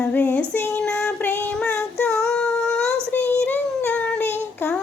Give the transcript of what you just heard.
వేసిన ప్రేమతో శ్రీరంగడి.